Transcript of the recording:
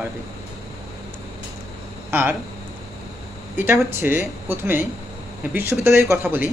পারবে। আর এটা হচ্ছে প্রথমে বিশ্ববিদ্যালয়ের কথা বলি।